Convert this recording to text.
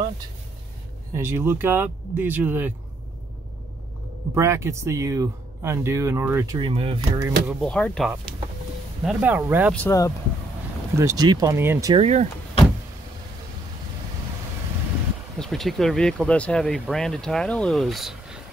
As you look up, these are the brackets that you undo in order to remove your removable hardtop. That about wraps up for this Jeep on the interior. This particular vehicle does have a branded title. It was